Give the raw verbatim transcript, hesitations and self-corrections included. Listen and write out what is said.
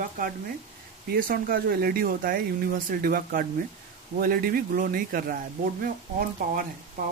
Card में P S one का जो L E D होता है universal debug card में, वो L E D भी ग्लो नहीं कर रहा है। बोर्ड में ऑन पावर है, पावर।